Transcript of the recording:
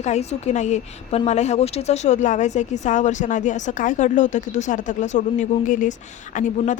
काही चुकी नाही आहे, पण मला ह्या गोष्टीचा शोध लावायचा आहे की 6 वर्षांआधी असं काय घडलं होतं की तू सार्थकला सोडून निघून गेलीस. आणि पुन्हा.